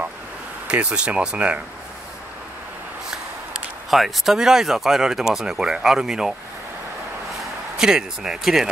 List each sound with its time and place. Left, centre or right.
0.7 s speech: centre
3.9 s speech: centre
7.7 s speech: centre